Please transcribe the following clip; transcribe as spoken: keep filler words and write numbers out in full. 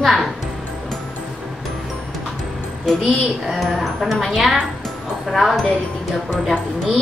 Jadi eh, apa namanya, overall dari tiga produk ini.